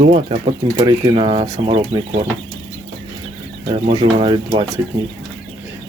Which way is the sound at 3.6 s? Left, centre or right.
Right.